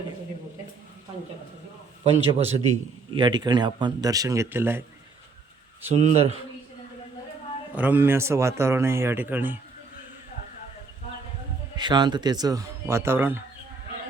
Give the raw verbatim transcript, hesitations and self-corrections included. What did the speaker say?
पंचबसदी या ठिकाणी आपण दर्शन घेतलेलं आहे. सुंदर रम्य असं वातावरण आहे या ठिकाणी, शांततेचं वातावरण.